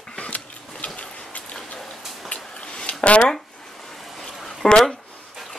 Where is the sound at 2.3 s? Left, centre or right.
Left.